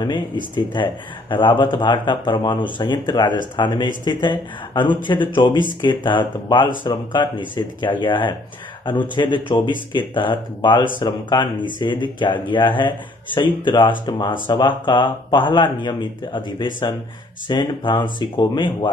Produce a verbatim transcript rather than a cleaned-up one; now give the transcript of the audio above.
में स्थित है। रावत भाटा परमाणु संयंत्र राजस्थान में स्थित है। अनुच्छेद चौबीस के तहत बाल श्रम का निषेध किया गया है। अनुच्छेद चौबीस के तहत बाल श्रम का निषेध किया गया है। संयुक्त राष्ट्र महासभा का पहला नियमित अधिवेशन सैन फ्रांसिस्को में हुआ।